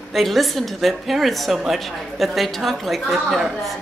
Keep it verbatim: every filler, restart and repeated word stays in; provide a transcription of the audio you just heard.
They listen to their parents so much that they talk like their parents.